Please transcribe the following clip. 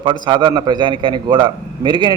పాటు సాధారణ ప్రజానికానికి కూడా మెరుగైన.